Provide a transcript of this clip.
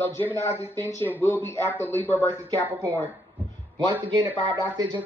So Gemini's ascension will be after Libra versus Capricorn. Once again, the 5 I said just